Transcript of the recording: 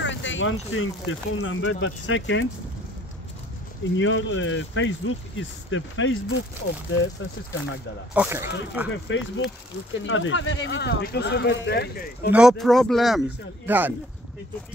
One thing, the phone number, but second, in your Facebook is the Facebook of the Franciscan Magdala. Okay. So if you have Facebook, add it. Because over there, No problem. Done.